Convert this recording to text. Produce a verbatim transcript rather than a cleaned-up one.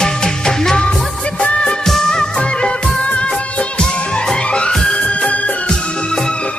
नाम उसका तो कुर्बानी है।